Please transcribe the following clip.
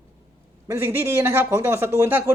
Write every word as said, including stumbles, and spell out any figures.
เป็นสิ่งที่ดีนะครับของจังหวัดสตูลถ้าคน